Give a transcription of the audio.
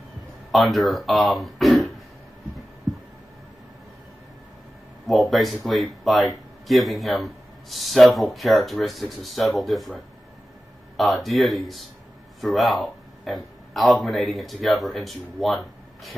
Under, well, basically by giving him several characteristics of several different deities throughout and amalgamating it together into one